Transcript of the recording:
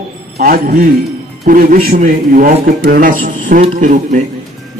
आज भी पूरे विश्व में युवाओं के प्रेरणा स्रोत के रूप में।